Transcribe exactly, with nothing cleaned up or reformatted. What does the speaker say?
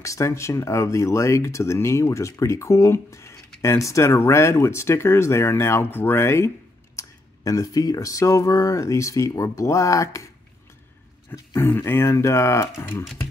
Extension of the leg to the knee, which is pretty cool. And instead of red with stickers, they are now gray. And the feet are silver. These feet were black. And uh,